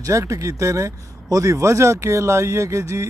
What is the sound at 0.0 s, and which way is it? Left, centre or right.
Speech, right.